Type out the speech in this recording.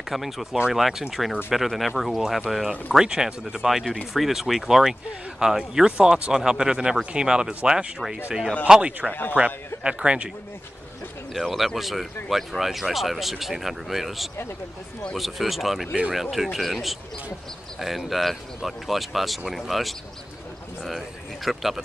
Cummings with Laurie Laxon, trainer of Better Than Ever, who will have a great chance in the Dubai Duty Free this week. Laurie, your thoughts on how Better Than Ever came out of his last race, a polytrack prep at Kranji? Yeah, well, that was a weight for age race over 1,600 metres. It was the first time he'd been around two turns and like twice past the winning post. He tripped up at